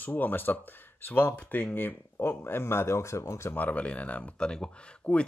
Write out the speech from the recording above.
Suomessa. Swamp Thing, en mä tiedä, onko se Marvelin enää, mutta niinku.